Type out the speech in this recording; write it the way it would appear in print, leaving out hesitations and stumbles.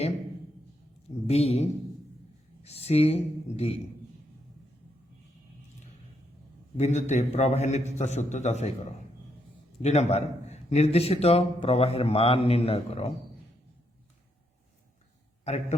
B C D বিন্দুতে প্রবাহের নেতৃত্ব সূত্র যাচাই করো। 2 নম্বর, নির্দেশিত প্রবাহের মান নির্ণয় করো। আরেকটা।